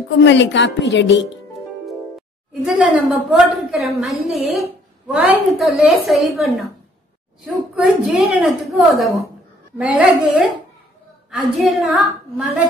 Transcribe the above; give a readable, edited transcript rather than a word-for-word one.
சுக்குமல்லி copy ready. இதுல நம்ம போட்டிருக்கிற மல்லி வாயு தொல்லையை சரி பண்ணும். சுக்கு ஜீரணத்துக்கு உதவும். மிளகு அஜீரணம் மல.